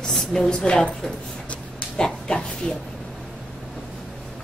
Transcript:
Knows without proof. That gut feeling.